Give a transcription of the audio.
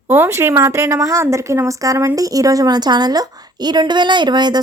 ఓం శ్రీ మాత్రే నమః. అందరికీ నమస్కారం అండి. ఈరోజు మన ఛానల్లో ఈ 2025